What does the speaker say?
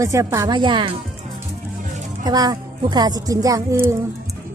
เสียป่ามาย่าง แต่ว่าผู้ขาสิกินย่างอึ่ง